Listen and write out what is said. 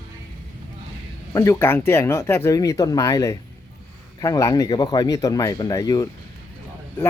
มันอยู่กลางแจ้งเนาะแทบจะไม่มีต้นไม้เลย ข้างหลังนี่ก็บ่ค่อยมีต้นไม้ปานใดอยู่